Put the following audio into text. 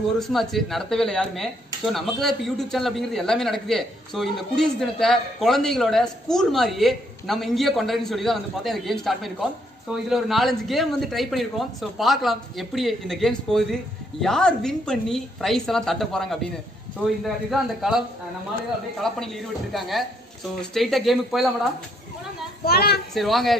ஒரு வருஷமாச்சு நடத்தவே இல்லை யாருமே. ஸோ நமக்கு தான் இப்போ யூடியூப் சேனல் அப்படிங்கிறது எல்லாமே நடக்குது. ஸோ இந்த குடியரசு தினத்தை குழந்தைகளோட ஸ்கூல் மாதிரியே நம்ம இங்கேயே கொண்டாடுன்னு சொல்லி தான் வந்து பார்த்தா இந்த கேம் ஸ்டார்ட் பண்ணியிருக்கோம். ஸோ இதில் ஒரு 4-5 கேம் வந்து ட்ரை பண்ணியிருக்கோம். ஸோ பார்க்கலாம் எப்படி இந்த கேம்ஸ் போகுது, யார் வின் பண்ணி ப்ரைஸ் எல்லாம் தட்ட போகிறாங்க அப்படின்னு. ஸோ இதுதான் அந்த களம். நம்ம ஆளுங்க அப்படியே களப்பணியில் ஈடுபட்டு இருக்காங்க. ஸோ ஸ்ட்ரெயிட்டாக கேமுக்கு போயிடலாமாடா? போலாம். சரி வாங்க.